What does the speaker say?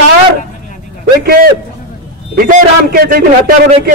ओहिके विजय राम के जै दिन हत्या भेल।